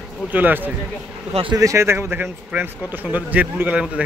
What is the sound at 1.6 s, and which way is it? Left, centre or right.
A man's voice, right.